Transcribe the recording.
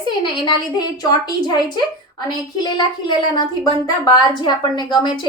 અને એના લીધે એ ચોંટી જાય છે અને ખીલેલા ખીલેલા નથી બનતા. બહાર જે આપણને ગમે છે.